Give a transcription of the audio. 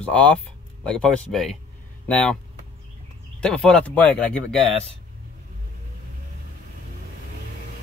Off like it's supposed to be. Now, take my foot off the brake and I give it gas.